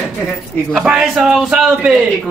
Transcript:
Apaga esa babosada, pe.